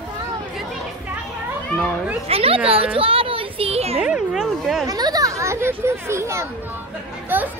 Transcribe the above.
No. I know those two I don't see him. They're really good. I know the other two see him. Those.